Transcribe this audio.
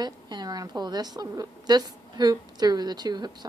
And then we're going to pull this hoop through the two hoops.